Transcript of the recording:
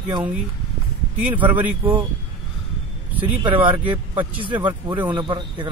होंगी। 3 फरवरी को श्री परिवार के 25वें वर्ष पूरे होने पर एक।